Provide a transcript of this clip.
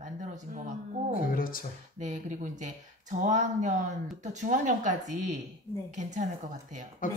만들어진 것 같고. 그렇죠. 네, 그리고 이제 저학년부터 중학년까지 네. 괜찮을 것 같아요.